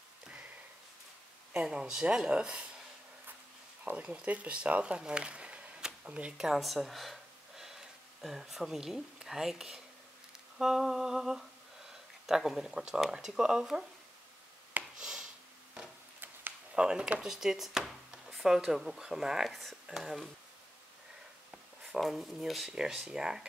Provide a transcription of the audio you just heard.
En dan zelf had ik nog dit besteld bij mijn Amerikaanse familie. Kijk. Oh, daar komt binnenkort wel een artikel over. Oh, en ik heb dus dit fotoboek gemaakt van Niels' eerste jaar.